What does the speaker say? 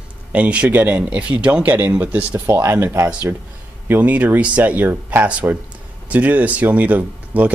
And you should get in. If you don't get in with this default admin password, you'll need to reset your password. To do this, you'll need to look